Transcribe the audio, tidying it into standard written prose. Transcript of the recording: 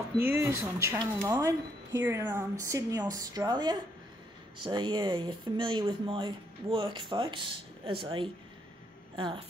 News on Channel 9 here in Sydney, Australia. So yeah, you're familiar with my work, folks, as a